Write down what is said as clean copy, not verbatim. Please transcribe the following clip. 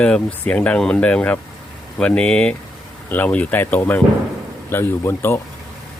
ดิมเสียงดังเหมือนเดิมครับ วันนี้ เรามาอยู่ใต้โต๊ะมั่ง เราอยู่บนโต๊ะ